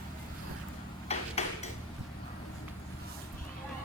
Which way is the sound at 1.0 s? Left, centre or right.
Centre.